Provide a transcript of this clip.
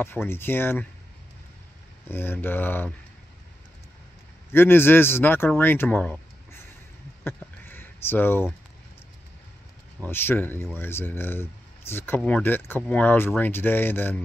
When you can. And the good news is it's not going to rain tomorrow. So, well, it shouldn't anyways. And there's a couple more hours of rain today, and then